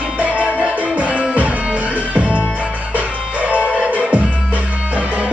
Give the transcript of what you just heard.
You better run, run, run.